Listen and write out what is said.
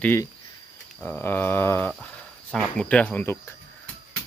Jadi sangat mudah untuk.